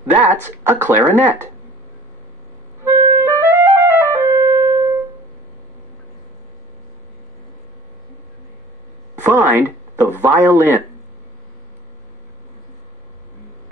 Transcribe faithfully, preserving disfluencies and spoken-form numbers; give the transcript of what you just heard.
That's a clarinet. Find the violin.